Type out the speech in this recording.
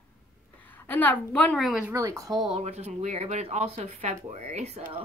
And that one room is really cold, which is weird, but it's also February, so.